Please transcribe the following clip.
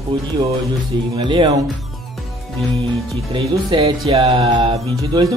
De hoje o signo é Leão, 23 do 7 a 22 do